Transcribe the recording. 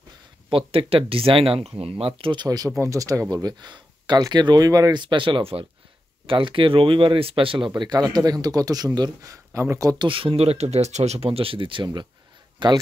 প্রত্যেকটা design uncommon, মাত্র 650 টাকা পড়বে। কালকে রবিবারের স্পেশাল অফার, কালকে রবিবারের স্পেশাল অফার। এই কালারটা দেখেন তো কত সুন্দর, আমরা কত সুন্দর একটা ড্রেস 650-এ দিচ্ছি আমরা। কালকে।